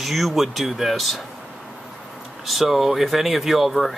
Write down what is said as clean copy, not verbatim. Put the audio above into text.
You would do this. So if any of you ever